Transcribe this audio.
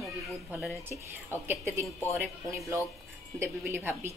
ମୁଁ ବି ବହୁତ ଭଲରେ ଅଛି। ଆଉ କେତେ ଦିନ ପରେ ପୁଣି ବ୍ଲଗ୍ ଦେବି ବୋଲି ଭାବି।